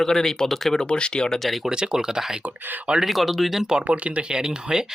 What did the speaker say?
সরকারের এই পদক্ষেপের ওপর স্টে অর্ডার জারি করেছে কলকাতা high court. Already গত 2 দিন পরপর কিন্তু হিয়ারিং হয়ে।